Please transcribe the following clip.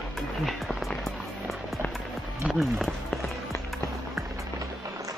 Okay.